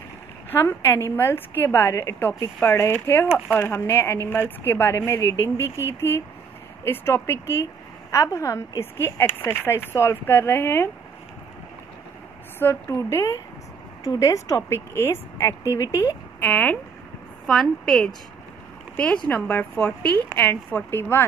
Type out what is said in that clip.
हम एनिमल्स के बारे टॉपिक पढ़ रहे थे और हमने एनिमल्स के बारे में रीडिंग भी की थी इस टॉपिक की। अब हम इसकी एक्सरसाइज सॉल्व कर रहे हैं। So today's topic is activity and fun page, page number 40 and 41.